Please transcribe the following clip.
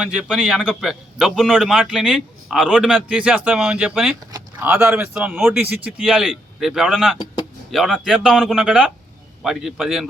అని చెప్పని వెనక డబ్బున్నోడి మాటలని ఆ రోడ్డు మీద తీసేస్తామని చెప్పని ఆధారం ఇస్తున్నాం. నోటీస్ ఇచ్చి తీయాలి. రేపు ఎవడన్నా తీద్దాం అనుకున్నా కూడా వాడికి 15